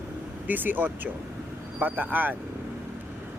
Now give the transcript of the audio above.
18. Bataan.